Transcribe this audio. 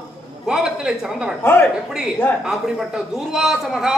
கோபத்திலே சிறந்தவன். எப்படி அப்படிப்பட்ட தூர்வாச மகா.